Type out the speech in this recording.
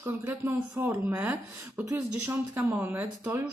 Konkretną formę, bo tu jest dziesiątka monet, to już